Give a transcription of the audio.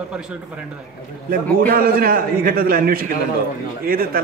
പരിശോധിച്ചിട്ട് പറയേണ്ടതായിരിക്കും. അല്ല, ഗൂഢാലോചന ഈ ഘട്ടത്തിൽ അന്വേഷിക്കുന്നുണ്ടോ? ഏത്?